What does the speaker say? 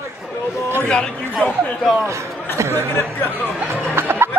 You got it, you go. Look at him go.